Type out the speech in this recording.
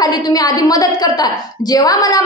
खाली तुम्ही आधी मदत करता. जेव्हा मला.